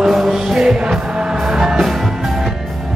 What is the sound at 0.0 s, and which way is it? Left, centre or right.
Music, centre.